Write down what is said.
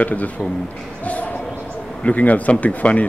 Better just from just looking at something funny.